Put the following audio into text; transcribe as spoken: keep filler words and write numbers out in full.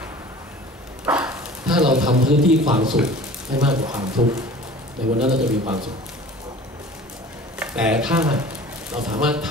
ถ้าเราทำพื้นที่ความสุขให้มากกว่าความทุกข์ในวันนั้นเราจะมีความสุข แต่ถ้าเราสามารถ